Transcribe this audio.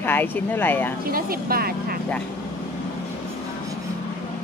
ขายชิ้นเท่าไหร่อ่ะ ชิ้นละ10 บาทค่ะ จ้ะ